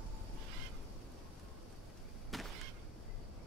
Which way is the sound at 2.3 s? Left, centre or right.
Centre.